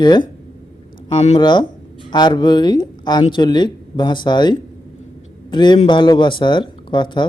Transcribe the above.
আমরা আরবি আঞ্চলিক ভাষায় প্রেম ভালোবাসার কথা।